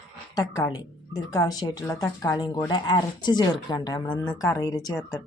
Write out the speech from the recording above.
തക്കാളി, ഇതിലേക്ക് ആവശ്യമായിട്ടുള്ള തക്കാളിയും കൂടെ അരച്ച് ചേർക്കണ്ട. നമ്മളിന്ന് കറിയിൽ ചേർത്തിട്ട്.